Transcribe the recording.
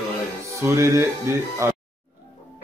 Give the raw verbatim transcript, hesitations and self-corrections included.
Suriyeli bir.